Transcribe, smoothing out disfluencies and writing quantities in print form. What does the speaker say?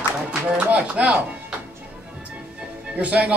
Thank you very much. Now, you're saying